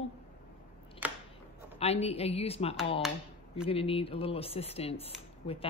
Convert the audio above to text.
I use my awl. You're gonna need a little assistance with that.